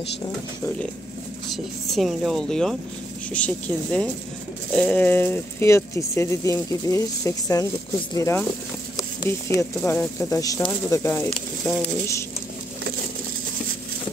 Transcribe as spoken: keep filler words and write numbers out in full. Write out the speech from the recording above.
Arkadaşlar şöyle şey, simli oluyor. Şu şekilde. E, fiyatı ise dediğim gibi seksen dokuz lira bir fiyatı var arkadaşlar. Bu da gayet güzelmiş.